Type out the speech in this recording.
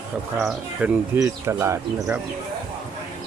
กับข้าวเป็นที่ตลาดนะครับ